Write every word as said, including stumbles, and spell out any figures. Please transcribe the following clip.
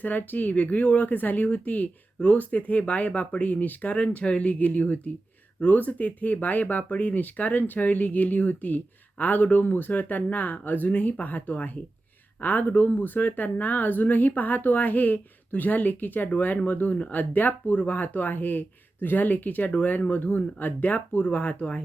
परिसराची वेगळी ओळख झाली होती. रोज तेथे बाय बापडी निष्कारण छळली गेली होती. रोज तेथे बाय बापडी निष्कारण छळली गेली होती. आग डोंब उसळताना अजूनही पाहतो आहे. आग डोंब उसळताना अजूनही पाहतो आहे. तुझ्या लेकीच्या डोळ्यांमधून अद्याप पूर वाहतो आहे. तुझ्या लेकीच्या डोळ्यांमधून अद्याप पूर वाहतो आहे.